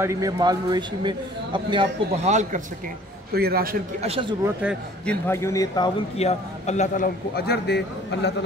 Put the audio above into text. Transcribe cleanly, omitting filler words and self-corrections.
में माल मवेशी में अपने आप को बहाल कर सकें। तो ये राशन की अशद ज़रूरत है। जिन भाइयों ने ये ताउन किया, अल्लाह ताला उनको अजर दे, अल्लाह ताला।